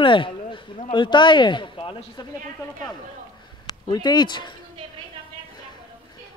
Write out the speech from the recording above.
Îl taie! Locală și să vină poliția locală. Uite aici!